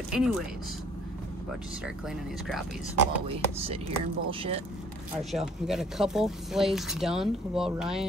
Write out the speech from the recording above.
Anyways, about to start cleaning these crappies while we sit here and bullshit. All right, y'all, we got a couple fillets done while Ryan